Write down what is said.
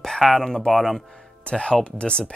Pad on the bottom to help dissipate.